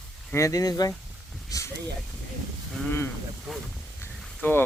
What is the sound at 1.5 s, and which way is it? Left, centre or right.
Speech, left.